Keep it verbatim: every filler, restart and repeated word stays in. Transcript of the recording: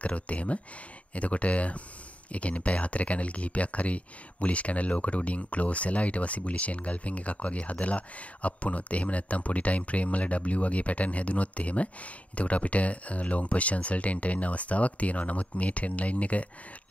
කරොත් එහෙම, එතකොට ඒ කියන්නේ පැය හතර කැන්ඩල් කිහිපයක් හරි බුලිෂ් කැන්ඩල් ඕකට උඩින් ක්ලෝස් වෙලා ඊට පස්සේ බුලිෂ් එන්ගල්ෆින් එකක් වගේ හදලා අප් වුණොත් එහෙම, නැත්නම් පොඩි ටයිම් ෆ්‍රේම් වල W වගේ පැටර්න් හැදුනොත් එහෙම, එතකොට අපිට ලොං පොසිෂන්ස් වලට එන්ටර් වෙන්න අවස්ථාවක් තියෙනවා. නමුත් මේ ට්‍රෙන්ඩ් ලයින් එක.